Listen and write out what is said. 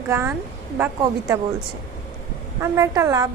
গান বা কবিতা বলছে। আমরা একটা লাভ।